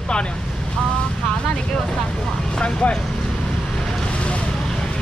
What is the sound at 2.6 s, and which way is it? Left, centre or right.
Speech, left.